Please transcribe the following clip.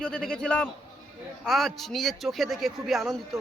ভিডিওতে দেখেছিলাম, আজ নিজের চোখে দেখে খুবই আনন্দিত।